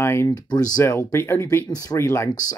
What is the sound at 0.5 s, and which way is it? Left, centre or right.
Speech, left.